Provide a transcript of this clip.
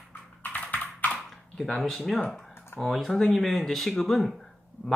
이렇게 나누시면 이 선생님의 이제 시급은